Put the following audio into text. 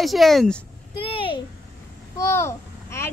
3, 4.